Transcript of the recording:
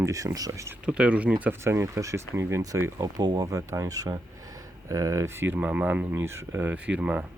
56. Tutaj różnica w cenie też jest mniej więcej o połowę tańsze firma MAN niż firma